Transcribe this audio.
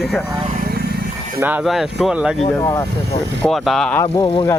ના, તો અહીંયા સ્ટોલ લાગી જાય. કોટ આ બહુ મોંઘા.